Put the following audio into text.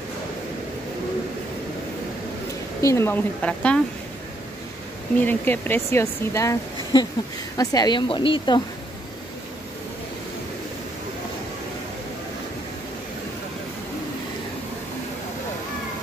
Y nos vamos a ir para acá. Miren qué preciosidad. O sea, bien bonito.